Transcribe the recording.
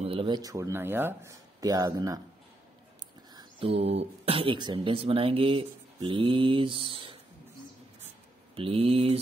मतलब है छोड़ना या त्यागना। तो एक सेंटेंस बनाएंगे, प्लीज प्लीज।